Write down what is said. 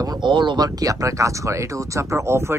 যেমন all over কি আপনার কাজ করা। এটা হচ্ছে আপনার অফ।